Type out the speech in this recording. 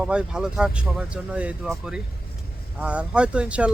সবাই ভালো থাক, সবার জন্য এই দোয়া করি। আর হয়তো ইনশাল্লাহ।